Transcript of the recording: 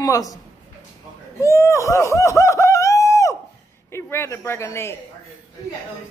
Muscle. He ready to break a neck.